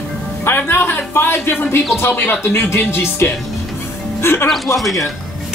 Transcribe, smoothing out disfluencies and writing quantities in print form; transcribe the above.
I have now had 5 different people tell me about the new Genji skin, and I'm loving it.